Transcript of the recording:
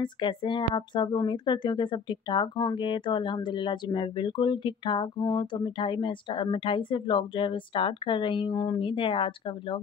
कैसे हैं आप सब? उम्मीद करती हूँ कि सब ठीक ठाक होंगे। तो अल्हम्दुलिल्लाह जी मैं बिल्कुल ठीक ठाक हूँ। तो मिठाई से व्लॉग जो है वो स्टार्ट कर रही हूँ। उम्मीद है आज का व्लॉग।